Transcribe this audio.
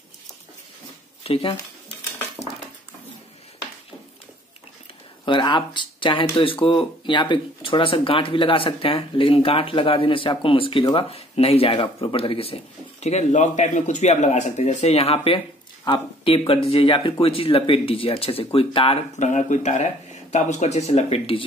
ठीक है। अगर आप चाहें तो इसको यहाँ पे थोड़ा सा गांठ भी लगा सकते हैं, लेकिन गांठ लगा देने से आपको मुश्किल होगा, नहीं जाएगा प्रॉपर तरीके से, ठीक है। लॉक टाइप में कुछ भी आप लगा सकते हैं, जैसे यहाँ पे आप टेप कर दीजिए या फिर कोई चीज लपेट दीजिए अच्छे से, कोई तार, पुराना कोई तार है तो आप उसको अच्छे से लपेट दीजिए।